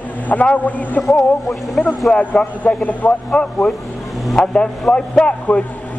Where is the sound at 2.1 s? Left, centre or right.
Centre.